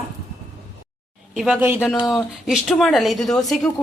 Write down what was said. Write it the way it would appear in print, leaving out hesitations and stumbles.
ಇವಾಗ ಇದನ್ನು ಇಷ್ಟು ಮಾಡಲ್ಲ, ಇದು ದೋಸೆಗೂ.